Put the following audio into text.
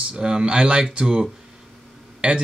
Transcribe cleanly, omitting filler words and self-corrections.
I like to edit.